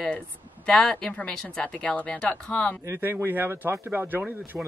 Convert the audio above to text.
That information's at thegallivant.com. Anything we haven't talked about, Joni, that you want